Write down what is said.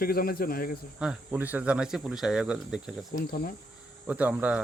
জানাইছে না হয়ে গেছে? হ্যাঁ, পুলিশে জানাইছে, পুলিশ আইয়া দেখে গেছে। কোন থানা? ওই তো আমরা।